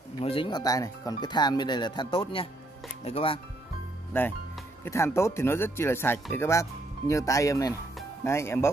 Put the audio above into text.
Nó dính vào tay này. Còn cái than bên đây là than tốt nhé. Đây các bác. Đây, cái than tốt thì nó rất chi là sạch đây các bác. Như tay em này này. Đấy, em bốc.